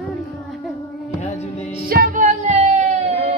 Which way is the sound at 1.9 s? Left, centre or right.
Right.